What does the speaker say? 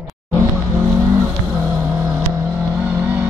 (no speech)